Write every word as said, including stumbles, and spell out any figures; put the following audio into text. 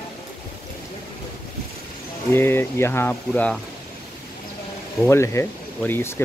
ये यहाँ पूरा हॉल है और इसके।